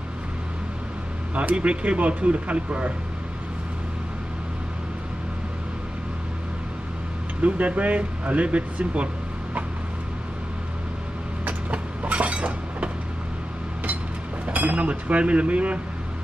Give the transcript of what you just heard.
E-brake cable to the caliper. Do that way, a little bit simple. Use number 12 millimeter.